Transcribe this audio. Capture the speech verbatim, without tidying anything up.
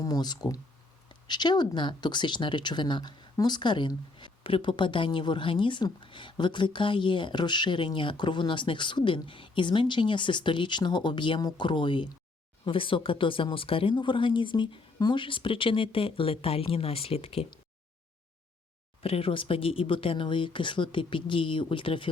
Мозку. Ще одна токсична речовина – мускарин. При попаданні в організм викликає розширення кровоносних судин і зменшення систолічного об'єму крові. Висока доза мускарину в організмі може спричинити летальні наслідки. При розпаді ібутенової кислоти під дією ультрафіолетового